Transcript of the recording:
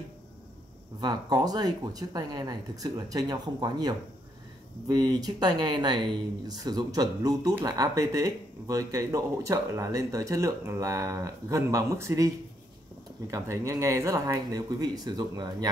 Và có dây của chiếc tai nghe này thực sự là chênh nhau không quá nhiều. Vì chiếc tai nghe này sử dụng chuẩn Bluetooth là aptX với cái độ hỗ trợ là lên tới chất lượng là gần bằng mức CD. Mình cảm thấy nghe rất là hay nếu quý vị sử dụng nhạc.